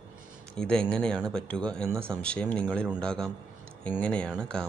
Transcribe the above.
ഇതെങ്ങനെയാണ് പറ്റുക എന്ന സംശയം നിങ്ങളിലുണ്ടാകാം. എങ്ങനെയാണ്.